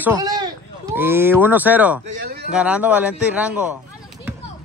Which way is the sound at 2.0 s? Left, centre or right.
Right.